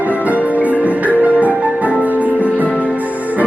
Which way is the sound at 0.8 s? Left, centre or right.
Right.